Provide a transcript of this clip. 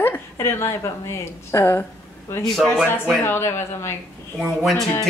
I didn't lie about my age. When he first asked me how old I was, I'm like, When we went to